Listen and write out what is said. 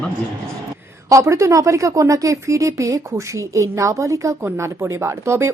দিয়ে রেখেছি। অপহৃত নাবালিকা কন্যাকে ফিরে পেয়ে খুশি এই নাবালিকা কন্যার পরিবার। তবে